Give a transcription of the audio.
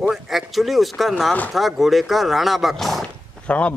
और एक्चुअली उसका नाम था घोड़े का राणा बख्श। राणा।